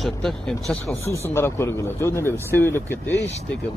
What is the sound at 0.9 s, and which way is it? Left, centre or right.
A man's voice, left.